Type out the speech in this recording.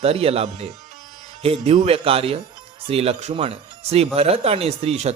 लाभले. हे दिव्य कार्य श्री लक्ष्मण, श्री भरत आणि श्री.